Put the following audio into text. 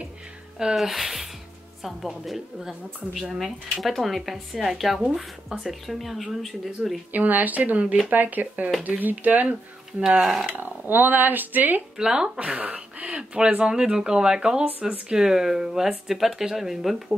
C'est un bordel, vraiment comme jamais. En fait, on est passé à Carouf. Oh, cette lumière jaune, je suis désolée. Et on a acheté donc des packs de Lipton. On en a acheté plein pour les emmener donc en vacances parce que voilà, c'était pas très cher, il y avait une bonne promo.